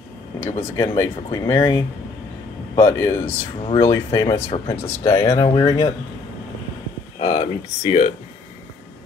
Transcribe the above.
It was again made for Queen Mary, but is really famous for Princess Diana wearing it. You can see it.